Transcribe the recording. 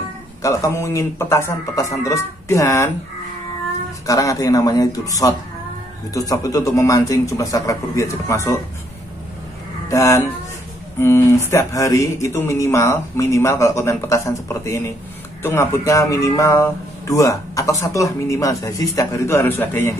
Kalau kamu ingin petasan, petasan terus. Dan sekarang ada yang namanya YouTube Short. YouTube Short itu untuk memancing jumlah subscriber biar cepat masuk. Dan setiap hari itu minimal kalau konten petasan seperti ini itu nguploadnya minimal 2 atau 1 lah minimal. Jadi setiap hari itu harus ada yang.